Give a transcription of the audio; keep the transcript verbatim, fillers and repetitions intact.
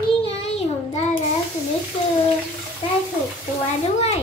นี่ไงผมได้แล้วคุณนี่คือได้ถูกตัวด้วย